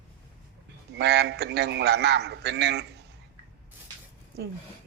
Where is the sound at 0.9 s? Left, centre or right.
Right.